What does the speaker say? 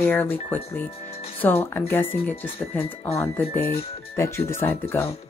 Fairly quickly. So I'm guessing it just depends on the day that you decide to go.